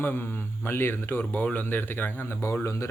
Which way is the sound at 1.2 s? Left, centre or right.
Left.